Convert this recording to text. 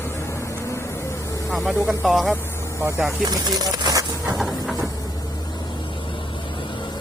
มาดูกันต่อครับ ต่อจากคลิปเมื่อกี้ครับ